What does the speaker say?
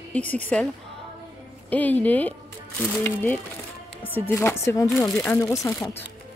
XXL. Et c'est vendu dans des 1,50 €.